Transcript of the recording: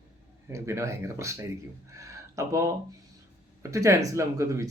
പിന്നെ ഭയങ്കര പ്രശ്നമായിരിക്കും. അപ്പോൾ ഒറ്റ ചാൻസിൽ നമുക്കത്.